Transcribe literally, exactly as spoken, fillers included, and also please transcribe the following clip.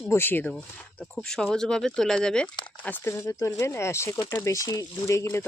বসিয়ে দেবো। তো খুব সহজভাবে তোলা যাবে, আস্তেভাবে তুলবেন, আর শেকড়টা বেশি দূরে গেলে।